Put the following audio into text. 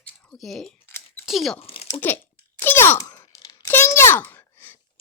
오케이. 튀겨. 오케이. 튀겨! 튀겨!